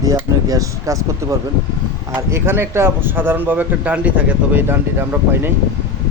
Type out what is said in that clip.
দিয়ে আপনি গ্যাস কাজ করতে পারবেন। আর এখানে একটা সাধারণভাবে একটা ডান্ডি থাকে, তবে এই ডান্ডিটা আমরা পাই নাই।